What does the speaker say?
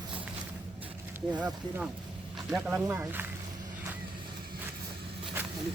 นี่ครับพี่น้อง เดี๋ยวกำลังมา